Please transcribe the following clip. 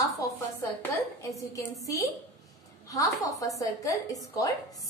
Half of a circle, as you can see, half of a circle is called